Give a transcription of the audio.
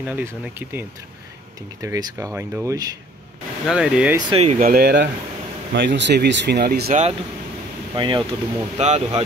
Finalizando aqui dentro. Tem que entregar esse carro ainda hoje. Galera, e é isso aí, galera. Mais um serviço finalizado. Painel todo montado, rádio.